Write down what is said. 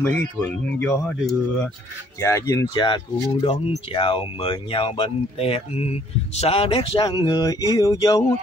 Mỹ thuận gió đưa, Trà Vinh Trà Cú đón chào mời nhau bánh tét. Sa Đéc sang người yêu dấu.